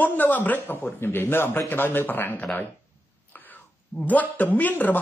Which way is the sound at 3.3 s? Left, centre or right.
Left.